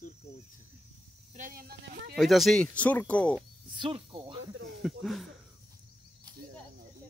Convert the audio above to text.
Ahorita sí, surco. Surco.